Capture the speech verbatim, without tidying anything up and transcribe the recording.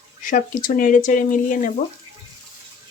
সব কিছু নেড়ে চেড়ে মিলিয়ে নেব।